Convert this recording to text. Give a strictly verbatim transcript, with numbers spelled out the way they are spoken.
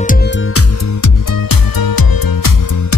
(no speech)